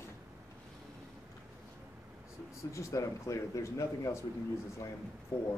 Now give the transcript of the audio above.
So just that I'm clear, there's nothing else we can use this land for.